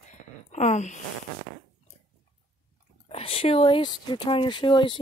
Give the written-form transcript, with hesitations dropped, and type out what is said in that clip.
Shoelace, you're tying your shoelace.